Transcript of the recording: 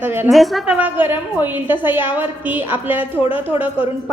जसा तवा गरम होईल तसा यावरती आपल्याला थोडं थोडं करून.